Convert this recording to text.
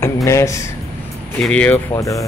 Nest area for the